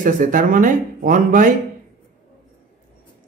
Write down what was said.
আছে, তার মানে 1 বাই।